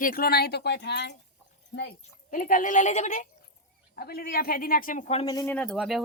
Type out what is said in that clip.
એકલો નહીં તો કોઈ થાય નહીં. પેલી કલ્લી લઈ લેજે બેટે. આ પેલી રિયા ફેદી નાખશે, હું ખોણ મેલીને ના ધોવા બે.